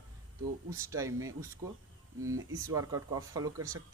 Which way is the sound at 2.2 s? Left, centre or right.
Right.